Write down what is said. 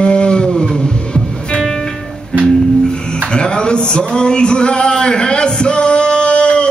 And the songs I have.